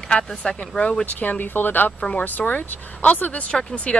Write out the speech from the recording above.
At the second row, which can be folded up for more storage. Also, this truck can seat